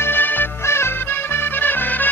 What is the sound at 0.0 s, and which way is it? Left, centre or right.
Music, left.